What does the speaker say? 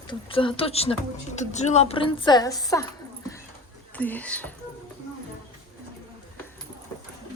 Тут точно тут жила принцеса. Ти ж.